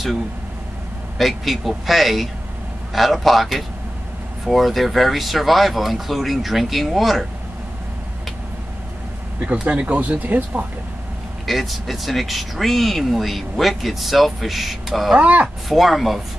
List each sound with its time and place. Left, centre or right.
1.1 s speech: centre
9.5 s speech: right
11.4 s speech: centre
15.1 s speech: right
15.4 s speech: centre